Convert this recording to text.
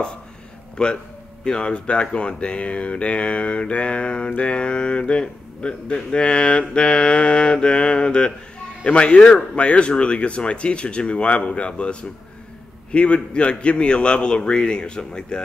But, you know, I was back going down, down, down, down, down, down, down, down, down. And my ears are really good. So my teacher, Jimmy Weibel, God bless him, he would, you know, give me a level of reading or something like that.